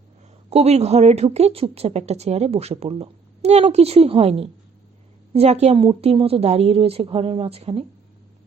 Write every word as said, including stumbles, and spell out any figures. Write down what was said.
কবির ঘরে ঢুকে চুপচাপ একটা চেয়ারে বসে পড়ল, যেন কিছুই হয়নি। জাকিয়া মূর্তির মতো দাঁড়িয়ে রয়েছে ঘরের মাঝখানে।